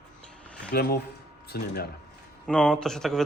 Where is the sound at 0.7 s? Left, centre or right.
Left.